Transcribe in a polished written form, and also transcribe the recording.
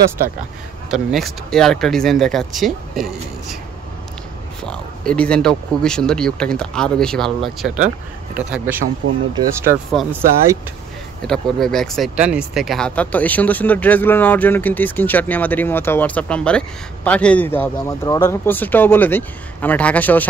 টাকা। তো নেক্সট এ আরেকটা ডিজাইন দেখাচ্ছি, এই এই ডিজাইনটাও খুবই সুন্দর, ইউকটা কিন্তু আরও বেশি ভালো লাগছে এটার। এটা থাকবে সম্পূর্ণ ড্রেসটার ফ্রন্ট সাইড, এটা পড়বে ব্যাক সাইডটা, নিচ থেকে হাতা। তো এই সুন্দর সুন্দর ড্রেসগুলো নেওয়ার জন্য কিন্তু স্ক্রিনশট নিয়ে আমাদের ইমো অথবা হোয়াটসঅ্যাপ নাম্বারে পাঠিয়ে দিতে হবে। আমাদের অর্ডারের প্রসেসটাও বলে দিই, আমরা ঢাকা সহ।